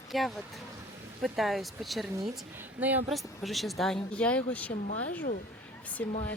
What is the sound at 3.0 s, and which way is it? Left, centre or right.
Speech, centre.